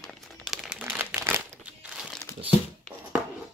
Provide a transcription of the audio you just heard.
Just.